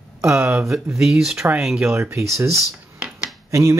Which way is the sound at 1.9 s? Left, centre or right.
Right.